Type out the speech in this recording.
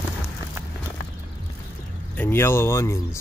And yellow onions.